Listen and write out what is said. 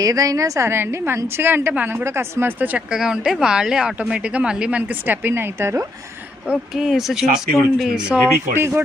ఏదైనా సరే అండి, మంచిగా అంటే మనం కూడా కస్టమర్స్తో చక్కగా ఉంటే వాళ్ళే ఆటోమేటిక్గా మళ్ళీ మనకి స్టెప్ ఇన్ అవుతారు. ఓకే, సో చూసుకోండి. సాఫ్టీ.